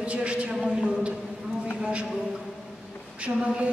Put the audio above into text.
Pocieszcie mój lud, mówi wasz Bóg. Przemawiaj.